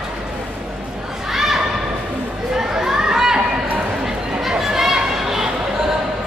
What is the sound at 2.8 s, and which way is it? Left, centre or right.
Chatter, centre.